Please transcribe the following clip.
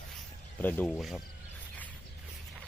ประดู่นะครับ